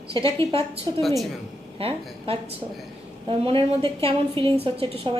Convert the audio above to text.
সেটা কি পাচ্ছ তুমি? পাচ্ছি ম্যাম। হ্যাঁ, পাচ্ছ। মনের মধ্যে কেমন ফিলিংস হচ্ছে একটু সবাই।